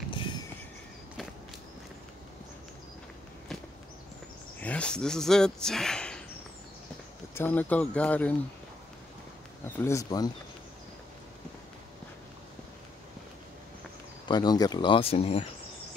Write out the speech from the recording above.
Yes, this is it. Botanical Garden of Lisbon. If I don't get lost in here.